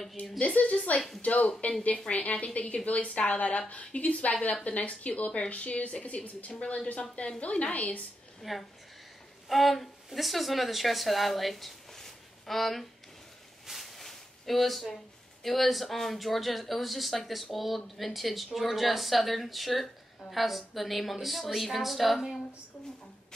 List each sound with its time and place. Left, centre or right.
0.4 s a woman's voice: left
8.4 s a woman's voice: centre
13.7 s a sound: centre
15.4 s speech: centre